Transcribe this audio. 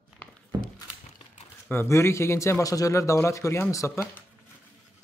Bu yerga kelguncha ham boshqa joylarda davolatib ko'rganmisiz, opa?